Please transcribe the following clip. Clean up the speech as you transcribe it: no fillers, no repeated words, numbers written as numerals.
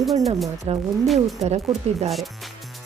ರೇವಣ್ಣ ಮಾತ್ರ ಒಂದೇ ಉತ್ತರ ಕೊಡ್ತಿದ್ದಾರೆ.